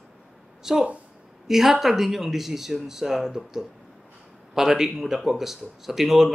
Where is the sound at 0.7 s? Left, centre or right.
Centre.